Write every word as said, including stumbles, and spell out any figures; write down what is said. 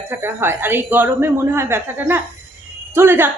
ব্যথাটা হয়। আর এই গরমে মনে হয় ব্যথাটা না চলে যাচ্ছে।